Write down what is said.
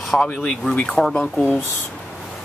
Hobby League Ruby Carbuncles.